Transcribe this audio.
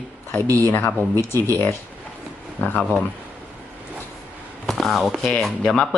Type B นะครับผม with GPS นะครับผม โอเค เดี๋ยวมาเปิด